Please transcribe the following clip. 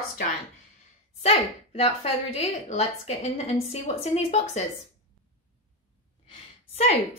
Giant. So without further ado, let's get in and see what's in these boxes. So